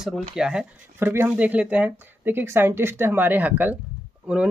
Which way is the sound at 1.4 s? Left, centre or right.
Centre.